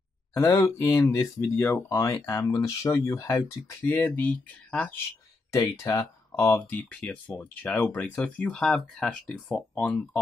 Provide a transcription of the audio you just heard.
Hello, in this video I am going to show you how to clear the cache data of the PS4 jailbreak. So if you have cached it for on